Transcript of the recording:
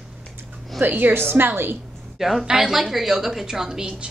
But you're smelly. Don't? I like your yoga picture on the beach.